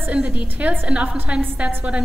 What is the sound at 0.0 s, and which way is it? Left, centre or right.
A woman's voice, right.